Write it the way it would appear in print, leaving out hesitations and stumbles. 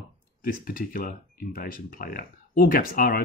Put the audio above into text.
this particular invasion played out. All gaps are